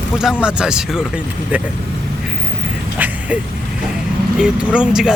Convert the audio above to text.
포장마차식으로 있는데 이 두렁지가.